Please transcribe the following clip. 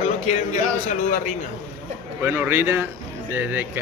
Quiere enviar un saludo a Rina. Bueno, Rina, desde que